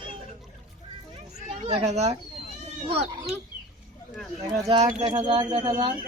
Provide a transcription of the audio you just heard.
দেখা যাক, দেখা যাক, দেখা যাক, দেখা যাক।